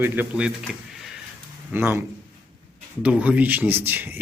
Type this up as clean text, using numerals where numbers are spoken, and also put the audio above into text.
Для плитки. Нам довговічність.